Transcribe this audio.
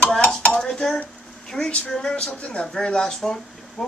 Last part right there, can we experiment with something? That very last one? What